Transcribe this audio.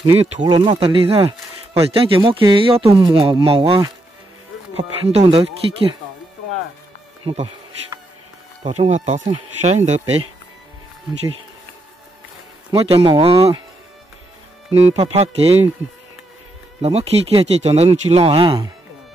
Nếu thủ nó nó ta đi ra hỏi chẳng chỉ mất cái yếu tố mùa màu à, phá đông đó kia kia, tỏ trong hoa tỏ xem sáng đỡ bể, gì, mất cho màu à, nữ phá phá cái là mất khi kia chỉ cho nó chỉ lo à.